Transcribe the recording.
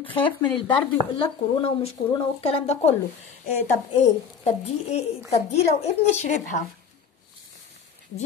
بتخاف من البرد، يقول لك كورونا ومش كورونا والكلام ده كله. طب إيه، طب دي إيه، طب دي لو ابني شربها. دي.